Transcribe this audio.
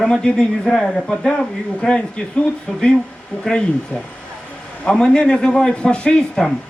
Громадянин Ізраїля подав, і український суд судив українця. А мене називають фашистом.